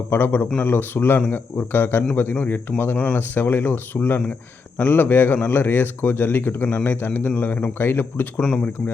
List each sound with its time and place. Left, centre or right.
0.1 s a man's voice: left
8.4 s speech: centre